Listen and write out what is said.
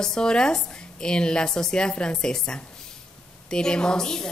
Horas en la Sociedad Francesa. Tenemos.